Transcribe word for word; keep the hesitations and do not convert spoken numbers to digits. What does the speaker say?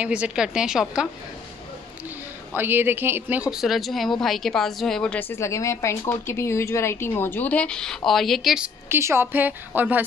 Visit करते हैं shop का। और ये देखें इतने खूबसूरत जो हैं वो भाई के पास जो है वो ड्रेसेस लगे हुए हैं। पैंट कोट की भी ह्यूज वैरायटी मौजूद है और ये किड्स की शॉप है और।